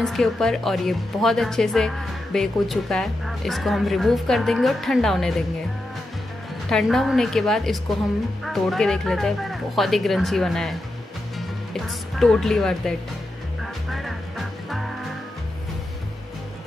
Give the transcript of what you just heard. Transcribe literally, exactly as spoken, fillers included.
इसके ऊपर और ये बहुत अच्छे से बेक हो चुका है। इसको हम रिमूव कर देंगे और ठंडा होने देंगे। ठंडा होने के बाद इसको हम तोड़ के देख लेते हैं। बहुत ही क्रंची बना है। It's totally worth it.